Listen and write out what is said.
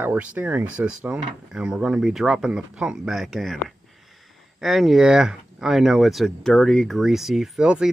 Power steering system, and we're going to be dropping the pump back in. And yeah, I know it's a dirty, greasy, filthy